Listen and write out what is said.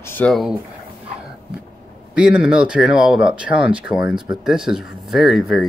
So, being in the military, I know all about challenge coins, but this is very, very